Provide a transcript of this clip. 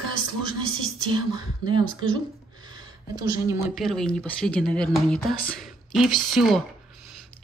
Какая сложная система. Но я вам скажу, это уже не мой первый и не последний, наверное, унитаз. И все.